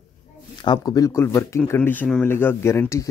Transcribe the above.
आपको बिल्कुल working condition में मिलेगा, गारंटी।